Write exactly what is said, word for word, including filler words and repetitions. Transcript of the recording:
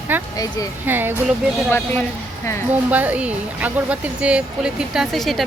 হ্যাঁ। এই যে। হ্যাঁ, এগুলো বেঁধে রাখে, মানে হ্যাঁ। মোমবাতি, আগরবাতির যে পলিথিনটা আছে সেটা।